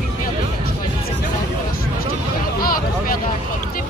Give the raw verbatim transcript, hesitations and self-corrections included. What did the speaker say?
Mehr. Ah, quer da kommt.